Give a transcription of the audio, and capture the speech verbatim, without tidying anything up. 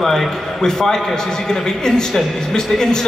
Like with Ficus, is he going to be instant? Is Mister Instant?